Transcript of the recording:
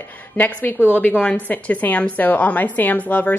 Next week we will be going to Sam's, so all my Sam's lovers.